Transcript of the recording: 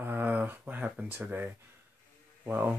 What happened today? Well,